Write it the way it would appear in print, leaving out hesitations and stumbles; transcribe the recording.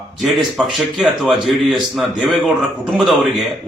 JDS ಪಕ್ಷಕ್ಕೆ ಅಥವಾ ಜೆಡಿಎಸ್ನ ದೇವೇಗೌಡರ ಕುಟುಂಬದವರಿಗೆ.